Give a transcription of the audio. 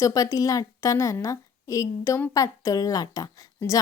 चपाती लाटताना ना एकदम पातळ लाटा.